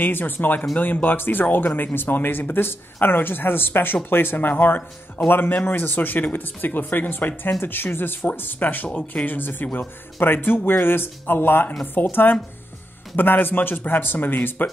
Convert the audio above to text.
Or smell like a million bucks. These are all gonna make me smell amazing, but this, I don't know, it just has a special place in my heart. A lot of memories associated with this particular fragrance, so I tend to choose this for special occasions, if you will. But I do wear this a lot in the full time, but not as much as perhaps some of these. But